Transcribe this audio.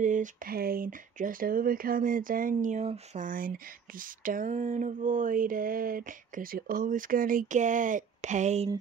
Is pain. Just overcome it, then you're fine. Just don't avoid it, 'cause you're always gonna get pain.